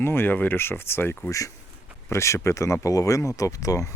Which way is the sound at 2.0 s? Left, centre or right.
Left.